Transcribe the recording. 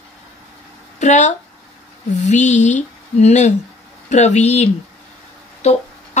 प्रवीण, प्रवीण। तो